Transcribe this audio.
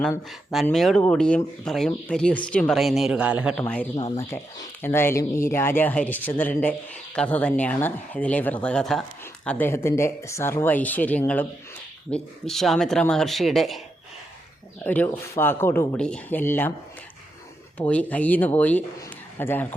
നന്മയോടുകൂടിയും പറയും, പരിഹസിച്ചും പറയുന്ന ഒരു കാലഘട്ടമായിരുന്നു അന്നൊക്കെ. എന്തായാലും ഈ രാജാ ഹരിശ്ചന്ദ്രന്റെ കഥ തന്നെയാണ് ഇതിലെ വ്രതകഥ. അദ്ദേഹത്തിന്റെ സർവ്വ ഐശ്വര്യങ്ങളും വിശ്വാമിത്ര മഹർഷിയുടെ ഒരു വാക്കോടുകൂടി എല്ലാം പോയി, കയ്യിൽ നിന്ന് പോയി. അത്.